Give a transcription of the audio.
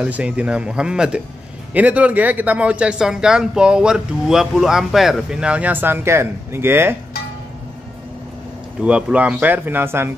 Sayyidina Muhammad. Ini turun nggih, kita mau cek soundkan power 20 ampere, finalnya Sanken. Ini nggih. 20 ampere final.